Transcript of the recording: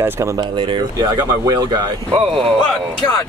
Guys coming by later. Yeah, I got my whale guy. Oh, God.